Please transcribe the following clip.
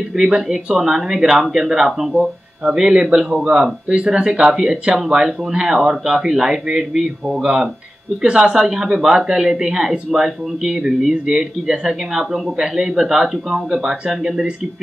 तकरीबन 199 ग्राम के अंदर आप लोगों को अवेलेबल होगा। तो इस तरह से काफ़ी अच्छा मोबाइल फ़ोन है और काफ़ी लाइट वेट भी होगा। उसके साथ साथ यहाँ पे बात कर लेते हैं इस मोबाइल फ़ोन की रिलीज़ डेट की। जैसा कि मैं आप लोगों को पहले ही बता चुका हूँ कि पाकिस्तान के अंदर इसकी।